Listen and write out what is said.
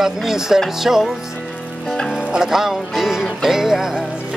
Minstrel shows and the county fair.